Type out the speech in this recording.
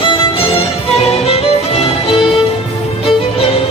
(no speech)